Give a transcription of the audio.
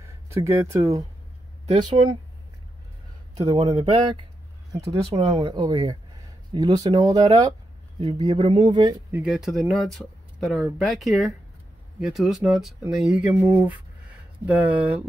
to get to this one, to the one in the back, and to this one over here. You loosen all that up, you'll be able to move it. You get to the nuts that are back here, get to those nuts, and then you can move the